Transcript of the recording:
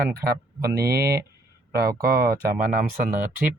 ท่านครับ วันนี้เราก็จะมานำเสนอทริป